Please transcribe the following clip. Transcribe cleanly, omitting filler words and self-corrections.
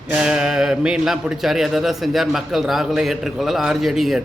மீன்லாம் பிடிச்சார், எதை தான் செஞ்சார். மக்கள் ராகுலை ஏற்றுக்கொள்ளல், ஆர்ஜேடி.